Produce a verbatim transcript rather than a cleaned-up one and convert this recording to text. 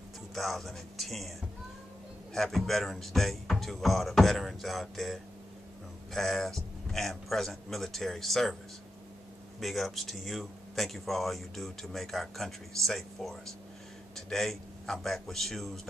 two thousand ten. Happy Veterans Day to all the veterans out there from past and present military service. Big ups to you. Thank you for all you do to make our country safe for us. Today, I'm back with shoes.